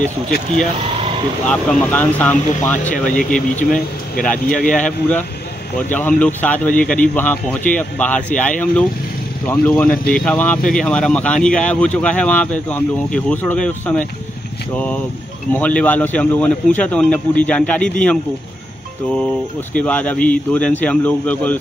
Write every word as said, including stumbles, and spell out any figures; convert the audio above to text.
ये सूचित किया कि आपका मकान शाम को पाँच छः बजे के बीच में गिरा दिया गया है पूरा। और जब हम लोग सात बजे करीब वहाँ पहुँचे, अब बाहर से आए हम लोग, तो हम लोगों ने देखा वहाँ पे कि हमारा मकान ही गायब हो चुका है वहाँ पे। तो हम लोगों के होश उड़ गए उस समय। तो मोहल्ले वालों से हम लोगों ने पूछा तो उनने पूरी जानकारी दी हमको। तो उसके बाद अभी दो दिन से हम लोग बिल्कुल।